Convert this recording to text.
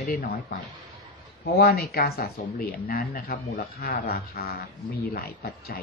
ได้น้อยไป เพราะว่าในการสะสมเหรียญนั้นนะครับ มูลค่าราคามีหลายปัจจัย